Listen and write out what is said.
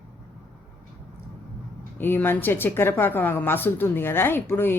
ఈ మంచిగా చక్కెర పాకం మసులుతుంది కదా, ఇప్పుడు.